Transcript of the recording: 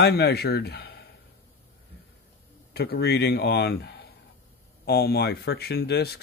I measured, took a reading on all my friction discs.